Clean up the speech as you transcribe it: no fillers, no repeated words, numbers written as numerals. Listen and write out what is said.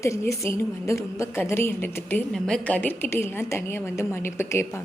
தெரிஞ்ச சீனு வந்து ரொம்ப கதறி அழுதுட்டு நம்ம கதிர்கிட்ட எல்லாம் தனியாக வந்து மன்னிப்பு கேட்பாங்க.